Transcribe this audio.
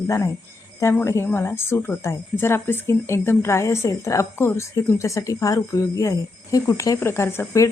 नाही, त्यामुळे हे मला सूट होत आहे. जर आपली स्किन एकदम ड्राय असेल तर ऑफकोर्स हे तुमच्यासाठी फार उपयोगी आहे. हे कुठल्याही प्रकारचं पेड.